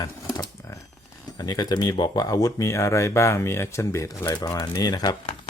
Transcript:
นะครับอันนี้ก็จะมีบอกว่าอาวุธมีอะไรบ้างมี Action Base อะไรประมาณนี้นะครับ